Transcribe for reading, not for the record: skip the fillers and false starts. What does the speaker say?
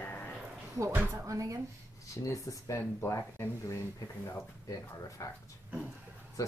What one's that one again? She needs to spend black and green picking up an artifact. So.